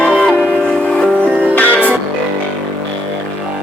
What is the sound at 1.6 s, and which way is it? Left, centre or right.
Music, left.